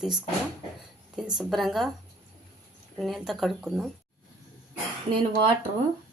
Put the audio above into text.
తీసుకున్నాం. దీన్ని శుభ్రంగా నీళ్ళతో కడుక్కుందాం. నేను వాటరు.